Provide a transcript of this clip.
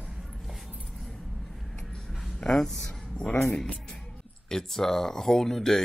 That's what I need. It's a whole new day.